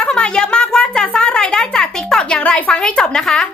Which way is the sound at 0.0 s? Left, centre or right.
Centre.